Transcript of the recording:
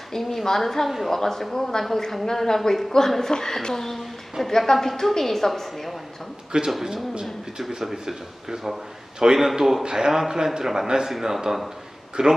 이미 많은 사람들이 와가지고 난 거기서 강연을 하고 있고 하면서 근데 약간 B2B 서비스네요, 완전. 그렇죠. B2B 서비스죠. 그래서 저희는 또 다양한 클라이언트를 만날 수 있는 어떤 그런.